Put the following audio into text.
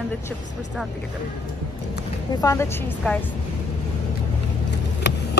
And the chips, we still have to get them. We found the cheese, guys.